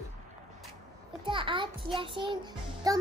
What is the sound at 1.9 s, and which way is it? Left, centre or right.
Music, centre.